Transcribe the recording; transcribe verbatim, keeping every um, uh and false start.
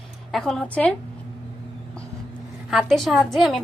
এখন হচ্ছে হাতের সাহায্যে আমি।